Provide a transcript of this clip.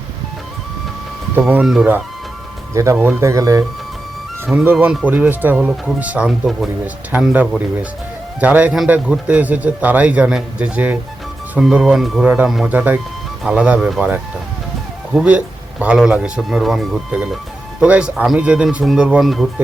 তো বন্ধুরা, যেটা বলতে গেলে সুন্দরবন পরিবেশটা হলো খুবই শান্ত পরিবেশ, ঠান্ডা পরিবেশ। যারা এখানটায় ঘুরতে এসেছে তারাই জানে যে সুন্দরবন ঘোরাটা মজাটাই আলাদা ব্যাপার একটা, খুবই ভালো লাগে সুন্দরবন ঘুরতে গেলে। তো গাইস, আমি যেদিন সুন্দরবন ঘুরতে